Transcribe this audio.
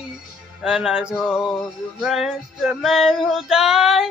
And I told you friends the man who died.